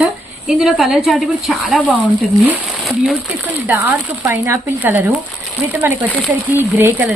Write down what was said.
ఇందులో colour chart కూడా చాలా బాగుంటుంది. Beautiful dark pineapple colour with మనకి వచ్చేసరికి గ్రే కలర్.